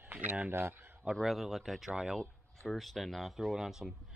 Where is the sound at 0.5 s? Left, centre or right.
Right.